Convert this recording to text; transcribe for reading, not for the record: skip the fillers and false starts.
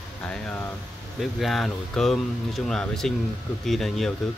Đấy, bếp ga, nồi cơm, nói chung là vệ sinh cực kỳ là nhiều thứ.